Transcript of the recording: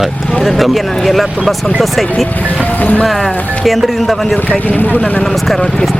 ಇದ್ರ ಬಗ್ಗೆ ನನಗೆಲ್ಲ ತುಂಬ ಸಂತೋಷ ಐತಿ. ನಿಮ್ಮ ಕೇಂದ್ರದಿಂದ ಬಂದಿದ್ದಕ್ಕಾಗಿ ನಿಮಗೂ ನನ್ನ ನಮಸ್ಕಾರ ತಿಳಿಸ್ತೀನಿ.